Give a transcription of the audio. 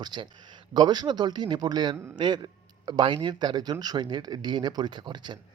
করছেন। গবেষণা দলটি নেপোলিয়নের বাহিনীর 13 জন সৈন্যের ডিএনএ পরীক্ষা করেছেন।